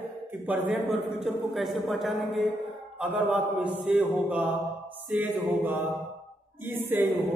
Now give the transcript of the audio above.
कि प्रेजेंट और फ्यूचर को कैसे पहचानेंगे। अगर वाक्य में से होगा, सेज होगा, is saying.